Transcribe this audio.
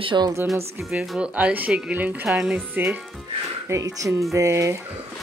Olduğunuz gibi bu Ayşegül'ün karnesi ve içinde.